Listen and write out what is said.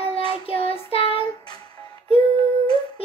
I like your style. You.